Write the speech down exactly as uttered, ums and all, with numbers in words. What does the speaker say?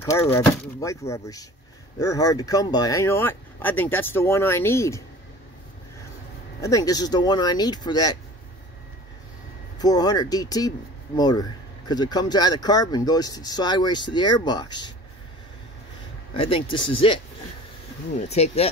Car rubbers, bike rubbers. They're hard to come by. You know what? I think that's the one I need. I think this is the one I need for that four hundred D T motor, 'cause it comes out of the carbon, goes sideways to the airbox. I think this is it. I'm gonna take that.